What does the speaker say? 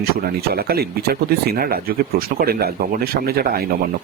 শুনানি চলাকালীন বিচারপতি সিনহা রাজ্যকে প্রশ্ন করেন, রাজভবনের সামনে যারা আইন অমান্য